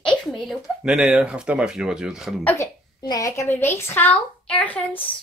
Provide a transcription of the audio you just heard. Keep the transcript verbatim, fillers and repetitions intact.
Even meelopen. Nee, nee, ga vertel maar even wat je gaat doen. Oké. Nee, ik heb een weegschaal ergens.